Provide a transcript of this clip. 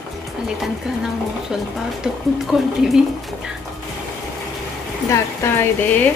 ಅಲ್ಲಿ ತನಕ ನಾವು ಸ್ವಲ್ಪ ಹೊತ್ತು ಕೂತ್ಕೊಳ್ತೀವಿ. ಇದಾಗ್ತಾ ಇದೆ.